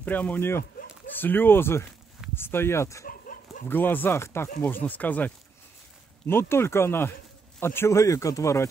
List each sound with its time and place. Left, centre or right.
0.0 s speech: left
0.4 s speech: left
1.2 s speech: left
3.6 s speech: left
4.1 s speech: left
4.6 s speech: left
6.2 s speech: left
7.9 s speech: left